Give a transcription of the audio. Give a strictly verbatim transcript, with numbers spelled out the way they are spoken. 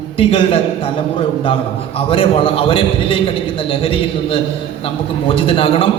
കുട്ടികളുടെ തലമുറ ഉണ്ടാകണം. അവരെ വള അവരെ പിന്നിലേക്ക് അടിക്കുന്ന ലഹരിയിൽ നിന്ന് നമുക്ക് മോചിതനാകണം.